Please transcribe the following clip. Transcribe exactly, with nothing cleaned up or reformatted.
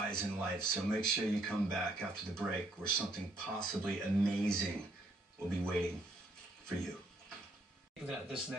In life, so make sure you come back after the break where something possibly amazing will be waiting for you. That this next.